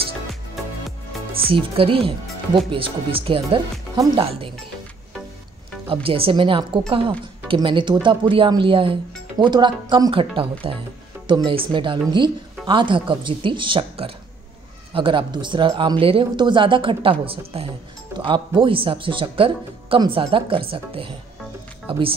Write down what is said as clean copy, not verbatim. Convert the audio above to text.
सीव करी है वो पेस्ट को भी इसके अंदर हम डाल देंगे। अब जैसे मैंने आपको कहा कि मैंने तोतापुरी आम लिया है, वो थोड़ा कम खट्टा होता है, तो मैं इसमें डालूंगी आधा कप जितनी शक्कर। अगर आप दूसरा आम ले रहे हो तो वो ज़्यादा खट्टा हो सकता है, तो आप वो हिसाब से शक्कर कम ज़्यादा कर सकते हैं। अब इसे